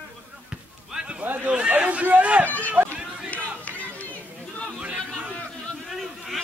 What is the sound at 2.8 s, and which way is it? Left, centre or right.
Run, right.